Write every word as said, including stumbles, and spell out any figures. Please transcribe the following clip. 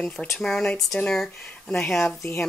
For tomorrow night's dinner, and I have the ham.